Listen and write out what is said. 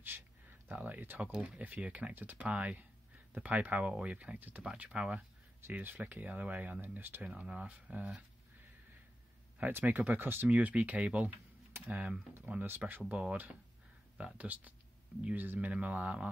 That'll let you toggle if you're connected to the PiPower, or you're connected to battery power. So you just flick it the other way and then just turn it on and off. I had to make up a custom USB cable on a special board that just uses minimal